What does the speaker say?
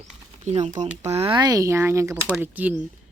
พี่น้องป้องปาย หาหยังก็บ่ค่อยได้กิน